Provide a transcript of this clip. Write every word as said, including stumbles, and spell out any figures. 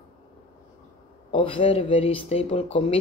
Offer a very stable commitment.